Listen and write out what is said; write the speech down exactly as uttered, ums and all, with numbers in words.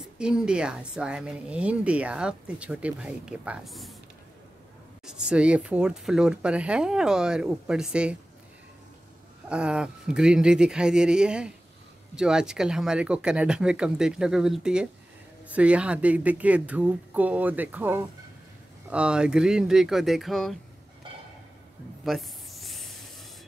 India. So I am in India अपने छोटे भाई के पास। सो, ये फोर्थ फ्लोर पर है और ऊपर से ग्रीनरी दिखाई दे रही है जो आजकल हमारे को कनाडा में कम देखने को मिलती है। सो, यहाँ देख देखिए धूप को देखो, ग्रीनरी को देखो, बस।